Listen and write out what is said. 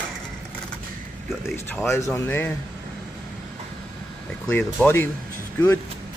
Got these tyres on there. They clear the body, which is good.